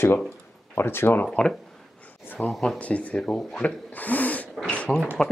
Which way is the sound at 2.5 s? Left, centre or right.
Centre.